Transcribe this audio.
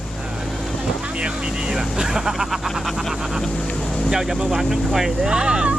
เมียงดีๆล่ะ เจ้าอย่ามาหวังน้ำข่อยเด้อ